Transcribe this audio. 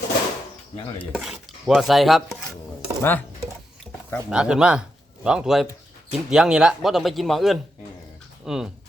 ยังเลย ขัวใส่ครับ มา ครับ ตาขึ้นมาสองถ้วยกินเตียงนี่ละบ่ต้องไปกินหม่องอื่น อืม อืม